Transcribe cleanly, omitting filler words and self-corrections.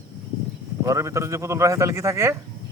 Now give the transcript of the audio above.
ঘরের ভিতরে যদি পুতুল রাখে তাহলে কি থাকে?